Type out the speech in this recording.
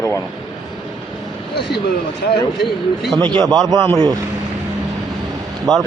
કરવાનો. તમે ક્યાં બારપરામાં રહ્યો? બાર.